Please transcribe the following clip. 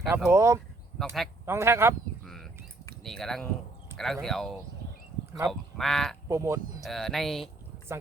ครับผม น้องแท็ก น้องแท็กครับ นี่กำลังที่เอา ครับ เขามา โปรโมท ใน